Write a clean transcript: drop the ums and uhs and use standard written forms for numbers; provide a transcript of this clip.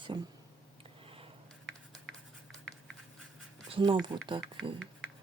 Знову таки.